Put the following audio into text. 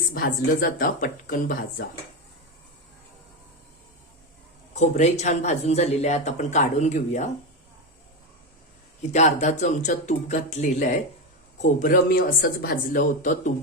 भाजलं जातं, पटकन भाजा. खोबरंही छान भाजून झालेलं आहे, आता आपण काढून घेऊया. इथे अर्धा चमचा तूप घातलेलं आहे. खोबरं मी असंच भाजलं होतं, तूप.